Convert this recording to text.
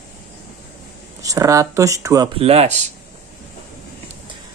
112.